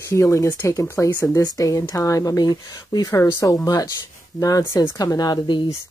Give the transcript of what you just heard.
Healing is taking place in this day and time. I mean, we've heard so much nonsense coming out of these.